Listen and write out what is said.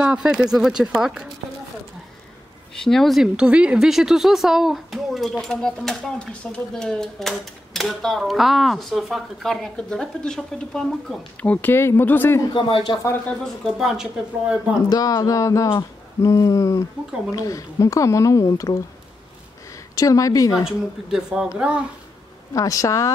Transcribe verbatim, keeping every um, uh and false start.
La fete să văd ce fac. Și ne auzim. Tu vii, vii și tu sus sau? Nu, eu deocamdată mă stau un pic să văd de grătarul ăla, să se facă carnea cât de repede și apoi după aia mâncăm. Ok, mă duc să... Nu mâncăm aici afară, că ai văzut că ba începe ploaie, ba. Da, da, da. Nu. Mâncăm înăuntru. Mâncăm înăuntru. Cel mai bine. Facem un pic de foie gras. Așa.